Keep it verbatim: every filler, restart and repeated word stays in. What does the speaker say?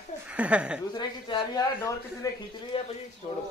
दूसरे की चेरी है, डोर किसी ने खींच ली है भाई, छोड़ो।